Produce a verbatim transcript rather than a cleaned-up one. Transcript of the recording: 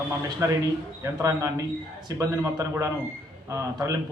మా మిషనరీని, యంత్రాంగాన్ని, సిబ్బందిని మొత్తాన్ని కూడాను తరలింపు.